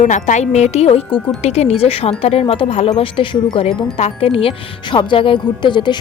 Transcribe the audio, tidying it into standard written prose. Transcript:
না। তাই মেয়েটি ওই কুকুরটিকে নিজের সন্তানের মতো ভালোবাসতে শুরু করে এবং তাকে নিয়ে সব জায়গায় ঘুরতে যেতে।